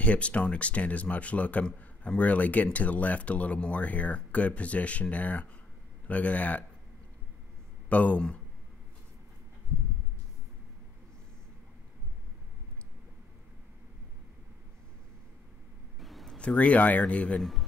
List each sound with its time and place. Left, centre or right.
0.0 s speech: left
7.9 s speech: left
16.0 s a sound: centre
16.3 s speech: left
17.4 s speech: centre